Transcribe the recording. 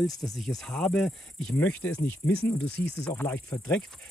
Dass ich es habe. Ich möchte es nicht missen und du siehst es auch leicht verdreckt.